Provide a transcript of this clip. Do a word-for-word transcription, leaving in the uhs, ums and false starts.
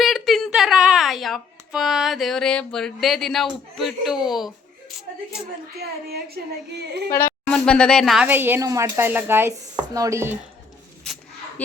ಉಪ್ಪಿಟ್ಟು ತಿಂತಾರ? ಯಪ್ಪ ದೇವ್ರೇ, ಬರ್ಡೇ ದಿನ ಉಪ್ಪಿಟ್ಟು. ಮೇಡಮ್ ಬಂದದೆ, ನಾವೇ ಏನು ಮಾಡ್ತಾ ಇಲ್ಲ ಗಾಯ್ಸ್, ನೋಡಿ.